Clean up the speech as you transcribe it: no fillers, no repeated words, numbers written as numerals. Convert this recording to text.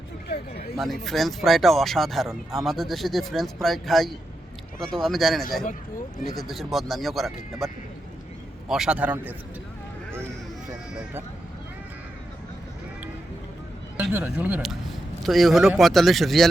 মানে ফ্রেঞ্চ ফ্রাইটা অসাধারণ। আমাদের দেশে যে ফ্রেঞ্চ ফ্রাই খাই ওটা তো আমি জানি না, যাই হোক নিজের দেশের বদনামিও করা ঠিক না, বাট অসাধারণ টেস্ট এই ফ্রেঞ্চ ফ্রাইটা। তো এই হলো 45 রিয়াল।